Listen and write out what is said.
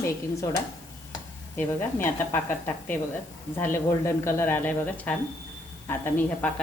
Baking सोडा. हे बघा, मी आता पाकात टाकते. बघा, झालं, गोल्डन कलर आला आहे बघा छान. आता मी ह्या पाकात.